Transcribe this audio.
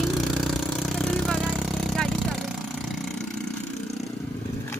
तर तुम्ही बघा, इथे गाडी चालू आहे.